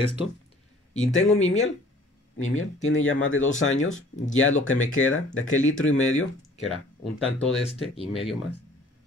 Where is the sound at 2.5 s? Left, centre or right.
Left.